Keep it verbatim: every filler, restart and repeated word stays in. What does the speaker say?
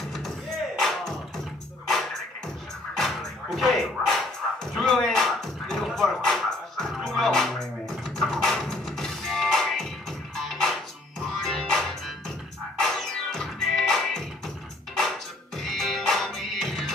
오케이. 조용해. 내려 verse. 종영.